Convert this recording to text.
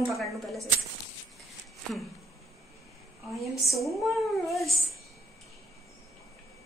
पकड़ लूँ पहले से। I am so nervous.